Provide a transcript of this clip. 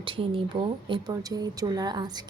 উঠিয়ে নিব। এ পর্যায়ে চুলার আঁচ।